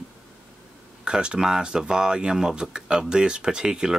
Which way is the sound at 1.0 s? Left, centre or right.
Right.